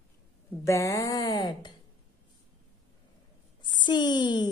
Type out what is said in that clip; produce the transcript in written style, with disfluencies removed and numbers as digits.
Bat. C.